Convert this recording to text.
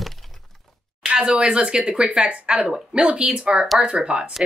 As always, let's get the quick facts out of the way. Millipedes are arthropods. They